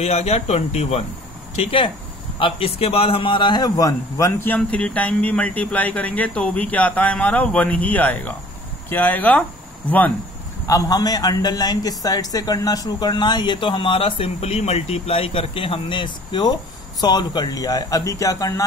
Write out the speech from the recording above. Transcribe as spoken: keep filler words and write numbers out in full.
ये आ गया twenty one, ठीक है। अब इसके बाद हमारा है वन, वन की हम थ्री टाइम भी मल्टीप्लाई करेंगे तो भी क्या आता है हमारा वन ही आएगा। क्या आएगा? वन। अब हमें अंडरलाइन किस साइड से करना शुरू करना है, ये तो हमारा सिंपली मल्टीप्लाई करके हमने इसको सॉल्व कर लिया है। अभी क्या करना।